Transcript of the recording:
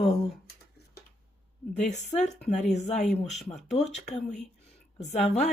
Десерт нарізаємо шматочками, заварюємо.